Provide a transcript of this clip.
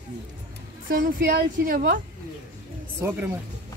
Să nu fie altcineva? Socră mea.